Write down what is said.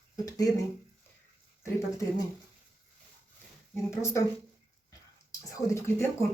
Пептидний, трипептидний. Він просто заходить в клітинку.